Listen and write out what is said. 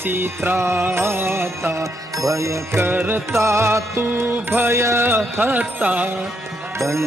त्राता, भय करता तू भय हता.